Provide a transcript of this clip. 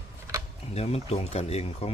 เดี๋ยวมันตรงกันเองของ